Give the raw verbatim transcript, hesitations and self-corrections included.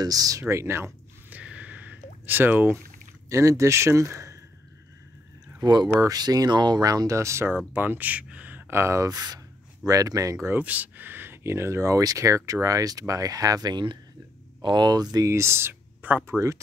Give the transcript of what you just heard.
Right now. So, in addition, what we're seeing all around us are a bunch of red mangroves. You know, they're always characterized by having all of these prop roots.